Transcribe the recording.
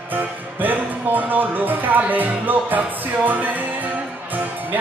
Per un monolocale in locazione.